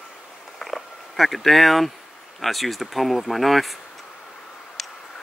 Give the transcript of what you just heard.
Pack it down. I just use the pommel of my knife.